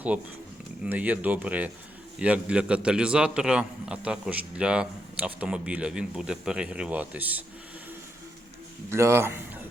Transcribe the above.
Вихлоп не є добре як для каталізатора, а також для автомобіля. Він буде перегріватись. Для